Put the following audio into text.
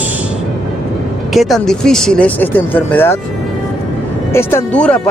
¿Qué tan difícil es esta enfermedad? ¿Es tan dura?